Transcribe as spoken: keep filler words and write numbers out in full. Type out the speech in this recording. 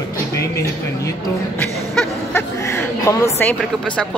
Aqui bem mexicanito. Como sempre, que o pessoal.